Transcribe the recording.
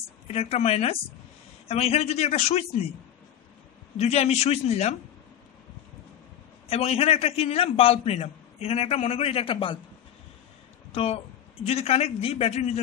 এটা একটা মাইনাস, এবং এখানে যদি একটা সুইচ নিই, দুইটা আমি সুইচ নিলাম, এবং এখানে একটা কি নিলাম, বাল্ব নিলাম। এখানে একটা মনে করি এটা একটা বাল্ব। তো যদি কানেক্ট দিই ব্যাটারি।